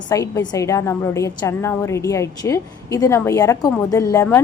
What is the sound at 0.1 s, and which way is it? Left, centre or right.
A woman's voice, centre.